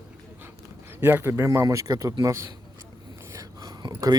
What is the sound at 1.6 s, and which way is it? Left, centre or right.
Speech, right.